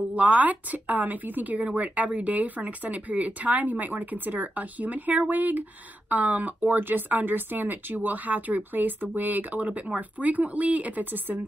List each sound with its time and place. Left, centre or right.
0.1 s speech: right